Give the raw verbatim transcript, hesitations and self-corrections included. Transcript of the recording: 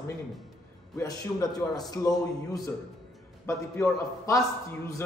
Minimum. We assume that you are a slow user. But if you are a fast user,